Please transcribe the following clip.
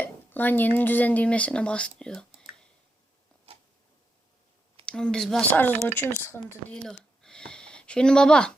Lan yeni düzen düğmesine bas diyor. Ama biz basarız koçum, sıkıntı değil o. Şimdi baba.